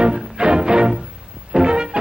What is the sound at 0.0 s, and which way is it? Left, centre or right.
Music, right.